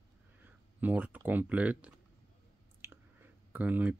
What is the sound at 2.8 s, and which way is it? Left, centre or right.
Clicking, centre.